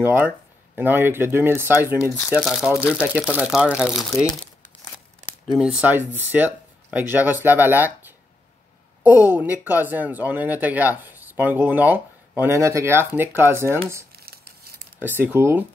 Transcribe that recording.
Maintenant, avec le 2016-2017, encore deux paquets prometteurs à ouvrir. 2016-17, avec Jaroslav Halak. Oh, Nick Cousins, on a un autographe. C'est pas un gros nom. On a un autographe, Nick Cousins. C'est cool.